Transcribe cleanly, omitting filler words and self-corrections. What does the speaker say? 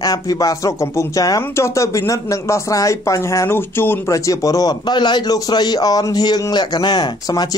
អភិបាលស្រុកកំពង់ចាមចុះទៅពិនិត្យនិងដោះស្រាយបញ្ហានោះជូនប្រជាពលរដ្ឋ។ ដោយឡែកលោកស្រីអនហៀងលក្ខណា សមាជិក